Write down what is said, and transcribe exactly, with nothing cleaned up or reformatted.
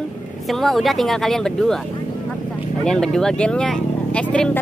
Semua udah, tinggal kalian berdua. Kalian berdua gamenya ekstrim.